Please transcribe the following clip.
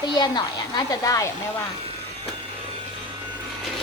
ตี้ยหน่อยอ่ะ น่าจะได้อ่ะแม่ว่า